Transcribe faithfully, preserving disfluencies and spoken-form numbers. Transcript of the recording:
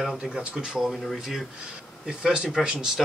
I don't think that's good form in a review. If first impressions start